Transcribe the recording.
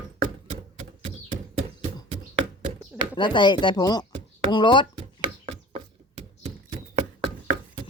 แล้วใส่ผงปรุงรส